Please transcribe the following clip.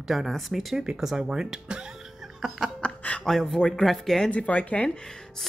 Don't ask me to, because I won't. I avoid graphghans if I can.